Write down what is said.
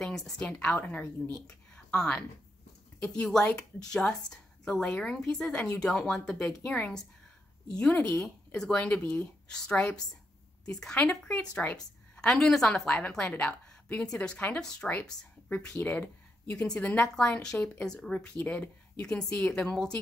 Things stand out and are unique. If you like just the layering pieces and you don't want the big earrings, Unity is going to be stripes, these kind of create stripes. I'm doing this on the fly, I haven't planned it out, but you can see there's kind of stripes repeated. You can see the neckline shape is repeated. You can see the